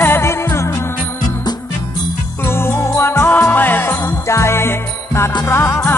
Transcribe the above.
ดิน กลัวน้องไม่สนใจ ตัดรัก